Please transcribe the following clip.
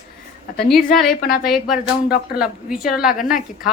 आता नीट झालंय, पण आता एक बार जाऊन डॉक्टरला विचारावं लागेल ना की खा.